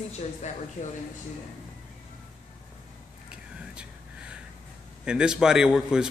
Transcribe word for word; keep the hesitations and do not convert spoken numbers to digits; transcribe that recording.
Teachers that were killed in the shooting. Gotcha. And this body of work was